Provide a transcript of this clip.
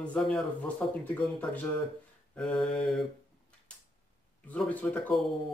Zamiar w ostatnim tygodniu także zrobić sobie taką